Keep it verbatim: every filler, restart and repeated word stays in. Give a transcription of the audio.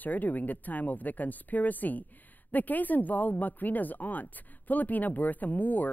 During the time of the conspiracy. The case involved Macrina's aunt, Filipina Bertha Moore.